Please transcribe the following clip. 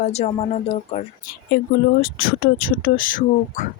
জমানো দরকার। এগুলো ছোট ছোট সুখ।